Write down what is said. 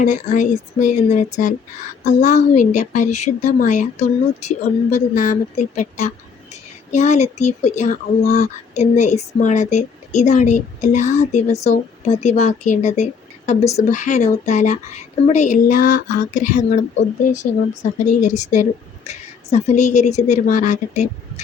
ആ ഇസ്മ എന്ന് വെച്ചാൽ അള്ളാഹുവിന്റെ പരിശുദ്ധമായ 99 നാമത്തിൽപ്പെട്ട യാ ലത്തീഫ് യാ അള്ളാഹ് എന്ന ഇസ്മാണത്. ഇതാണ് എല്ലാ ദിവസവും പതിവാക്കേണ്ടത്. റബ്ബ് സുബ്ഹാനഹു വതആല നമ്മുടെ എല്ലാ ആഗ്രഹങ്ങളും ഉദ്ദേശങ്ങളും സഫലീകരിച്ചു തരുമാറാകട്ടെ.